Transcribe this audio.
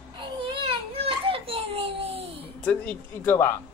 里面那么多个妹妹。这一个吧。